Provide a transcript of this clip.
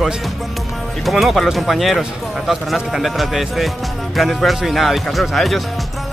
Y cómo no, para los compañeros, a todas las personas que están detrás de este gran esfuerzo y nada, dedicárselos a ellos.